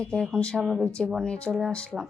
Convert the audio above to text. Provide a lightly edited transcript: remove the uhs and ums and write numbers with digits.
থেকে এখন স্বাভাবিক জীবনে চলে আসলাম।